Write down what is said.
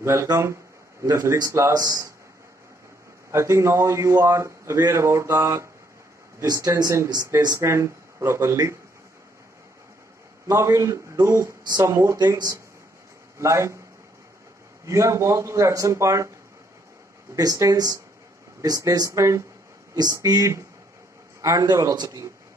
Welcome in the physics class. I think now you are aware about the distance and displacement properly. Now we'll do some more things, like you have gone through the action part, distance, displacement, speed and the velocity.